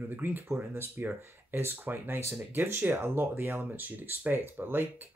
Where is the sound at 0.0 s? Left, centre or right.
Right.